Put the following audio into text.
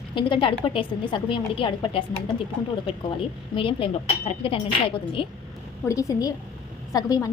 ఎందుకంటే అడుగు పట్టేస్తుంది, సగ్గుబియ్యం ఉడికి అడుగు పట్టేస్తుంది. అందుకని తిప్పుకుంటూ ఉడకపెట్టుకోవాలి మీడియం ఫ్లేమ్లో. కరెక్ట్గా 10 మినిట్స్ అయిపోతుంది. ఉడికిసింది సగ్గుబియ్యం.